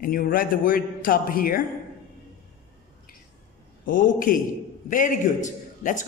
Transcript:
And you write the word tub here. Okay, very good. Let's